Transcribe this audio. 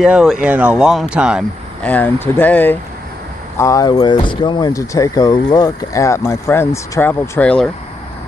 In a long time, and today I was going to take a look at my friend's travel trailer.